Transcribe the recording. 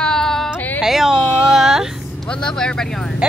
Hey y'all. What level everybody on?